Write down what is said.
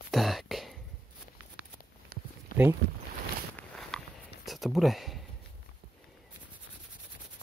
Tak. Dobrý. Co to bude?